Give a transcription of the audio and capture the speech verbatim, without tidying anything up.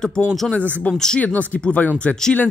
To połączone ze sobą trzy jednostki pływające Chill.